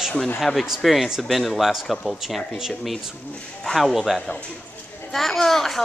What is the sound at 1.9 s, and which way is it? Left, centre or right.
Speech, centre.